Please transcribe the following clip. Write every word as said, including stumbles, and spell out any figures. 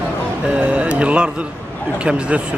E, yıllardır ülkemizde süren